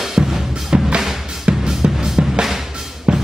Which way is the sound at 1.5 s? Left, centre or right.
Right.